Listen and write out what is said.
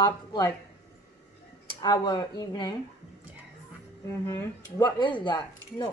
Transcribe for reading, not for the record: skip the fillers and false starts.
Like our evening. What is that? No.